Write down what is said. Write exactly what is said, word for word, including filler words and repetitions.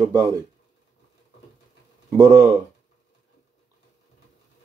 About it. But uh.